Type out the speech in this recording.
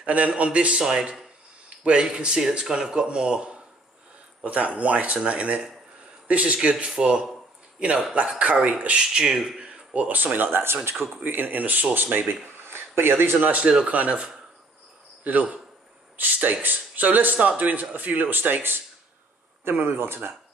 And then on this side, where you can see that's kind of got more of that white and that in it. This is good for, you know, like a curry, a stew, or something like that. Something to cook in a sauce maybe. But yeah, these are nice little kind of little steaks. So let's start doing a few little steaks, then we'll move on to that.